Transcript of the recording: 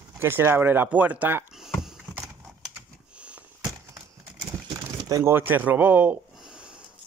Que se le abre la puerta. Tengo este robot.